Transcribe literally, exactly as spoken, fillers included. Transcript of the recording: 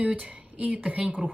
І тихенько.